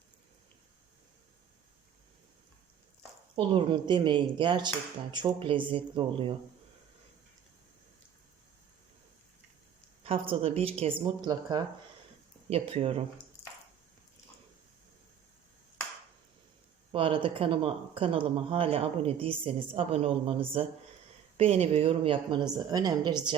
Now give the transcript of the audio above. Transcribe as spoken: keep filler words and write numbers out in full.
Olur mu demeyin, gerçekten çok lezzetli oluyor. Haftada bir kez mutlaka yapıyorum. Bu arada kanalıma, kanalıma hala abone değilseniz abone olmanızı, beğeni ve yorum yapmanızı önemli rica